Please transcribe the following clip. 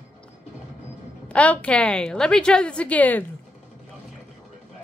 Okay, let me try this again.